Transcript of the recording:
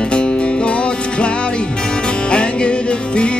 Thoughts cloudy, anger to fear.